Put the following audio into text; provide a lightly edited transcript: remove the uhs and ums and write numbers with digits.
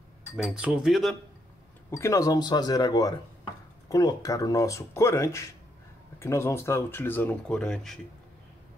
Bem dissolvida. O que nós vamos fazer agora? Colocar o nosso corante. Aqui nós vamos estar utilizando um corante.